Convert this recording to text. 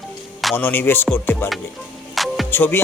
মনোনিবেশ করতে পারবে। ছবি।